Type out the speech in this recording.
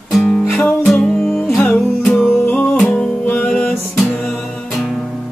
How long, what a slide.